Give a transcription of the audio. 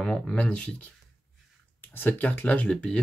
Vraiment magnifique. Cette carte-là, je l'ai payée.